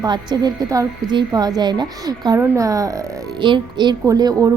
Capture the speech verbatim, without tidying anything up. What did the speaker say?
বাচ্চাদেরকে তো আর খুঁজেই পাওয়া যায় না, কারণ এর এর কোলে ওর।